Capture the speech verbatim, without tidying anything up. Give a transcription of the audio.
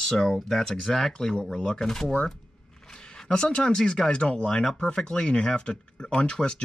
So that's exactly what we're looking for. Now, sometimes these guys don't line up perfectly and you have to untwist.